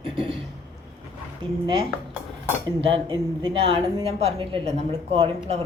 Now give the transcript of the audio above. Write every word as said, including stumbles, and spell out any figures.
പിന്നെ എന്താ എന്തിനാണെന്ന് ഞാൻ പറഞ്ഞില്ലല്ലോ. നമ്മൾ കോളിഫ്ലവർ.